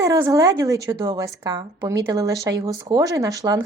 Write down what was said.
Не розгледіли чудовиська, помітили лише його схожий на шланг.